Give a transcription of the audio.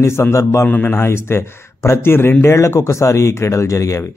సందర్భాలను మినహాయిస్తే ప్రతి 2 ఏళ్లకు ఒకసారి ఈ క్రీడలు జరిగేవి.